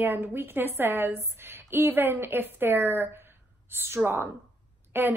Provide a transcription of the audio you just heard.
and weaknesses, even if they're strong. And